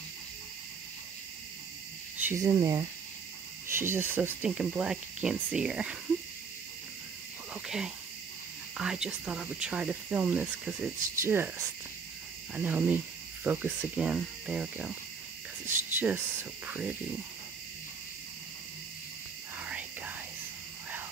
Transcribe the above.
She's in there. She's just so stinking black you can't see her. Well, okay. I just thought I would try to film this because it's just, I know, let me focus again. There we go. Because it's just so pretty. All right, guys. Well,